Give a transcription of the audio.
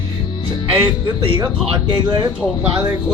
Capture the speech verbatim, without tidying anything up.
ไอ้ตีก็ถอดเกงเลยก็ถกมาเลย